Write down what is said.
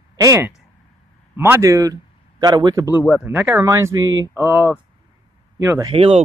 And my dude got a wicked blue weapon. That guy reminds me of, you know, the Halo